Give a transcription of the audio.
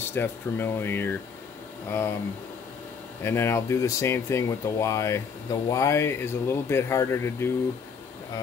Steps per millimeter. And then I'll do the same thing with the Y. The Y is a little bit harder to do.